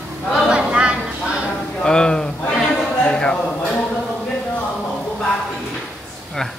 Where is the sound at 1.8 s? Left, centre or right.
Centre.